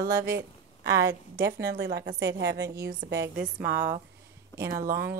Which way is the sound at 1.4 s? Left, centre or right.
Right.